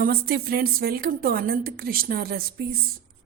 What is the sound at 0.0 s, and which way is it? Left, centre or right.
A woman's voice, right.